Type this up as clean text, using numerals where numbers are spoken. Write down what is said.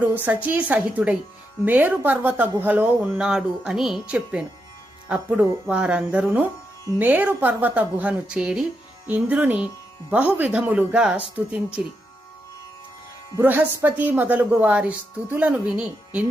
శచీ సహితుడై మేరు పర్వత గుహలో ఉన్నాడు అని చెప్పెను. అప్పుడు వారందరూ మేరు పర్వత గుహను చేరి ఇంద్రుని బహువిధములుగా స్తుతించిరి. బృహస్పతి మొదలగు వారి స్తుతులను విని.